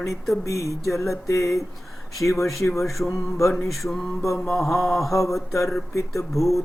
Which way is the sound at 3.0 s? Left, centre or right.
Left.